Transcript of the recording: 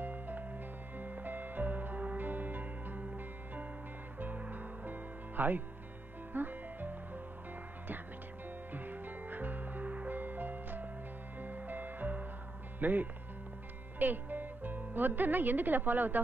Hi. Damn it. నే. ఏ వద్దన్నా ఎందుకు ఇలా ఫాలో అవుతావు?